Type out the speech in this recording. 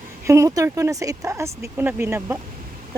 Yung motor ko nasa itaas, di ko na binaba.